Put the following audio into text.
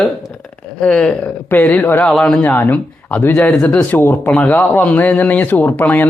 പേരിൽ ഒരാളാണ് ഞാനും. അത് വിചാരിച്ചിട്ട് ശൂർപ്പണഖ വന്നു കഴിഞ്ഞിട്ടുണ്ടെങ്കിൽ ശൂർപ്പണഖനെ